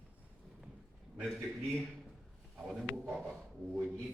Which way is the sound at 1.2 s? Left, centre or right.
Centre.